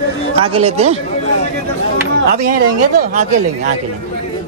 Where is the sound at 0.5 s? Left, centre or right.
Centre.